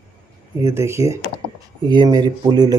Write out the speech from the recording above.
ये देखिए, ये मेरी पुली लगी।